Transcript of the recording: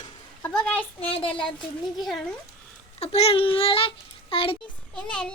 അപ്പോൾ ഗൈസ്, ഞാൻ ഇതെല്ലാം തിന്നുകയാണ്. അപ്പോൾ ഞങ്ങളെ അടുത്ത് ഇന്ന്.